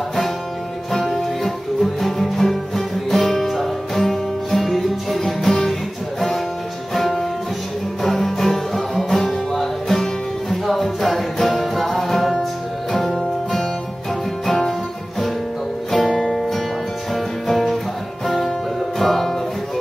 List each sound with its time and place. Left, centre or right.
1.1 s music: centre
6.9 s music: centre
14.4 s music: centre